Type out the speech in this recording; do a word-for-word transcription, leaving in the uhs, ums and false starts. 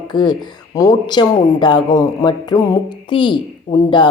மோட்சம் உண்டாகும் மற்றும் முக்தி உண்டாகும்.